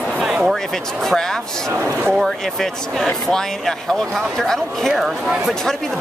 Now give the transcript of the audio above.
or if it's crafts, or if it's flying a helicopter, I don't care, but try to be the